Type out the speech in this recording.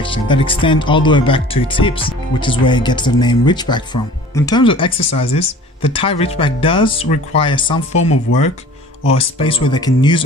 That extends all the way back to its hips, which is where it gets the name Ridgeback from. In terms of exercises, the Thai Ridgeback does require some form of work or a space where they can use.